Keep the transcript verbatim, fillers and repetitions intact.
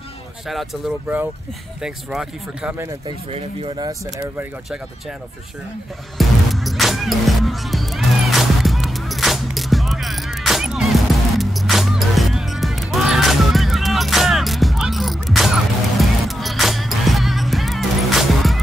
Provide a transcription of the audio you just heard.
Well, shout out to little bro. Thanks, Rocky, for coming, and thanks for interviewing us. And everybody go check out the channel for sure.